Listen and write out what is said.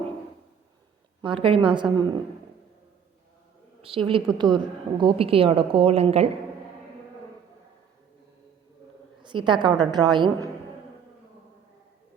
மார்கழி மாதம் ஸ்ரீவில்லிபுத்தூர் கோபிகையோட கோலங்கள், சீதாக்காவோட ட்ராயிங்.